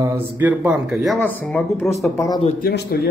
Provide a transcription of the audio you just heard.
Сбербанка. Я вас могу просто порадовать тем, что я